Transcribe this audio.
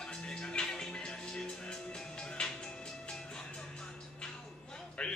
Are you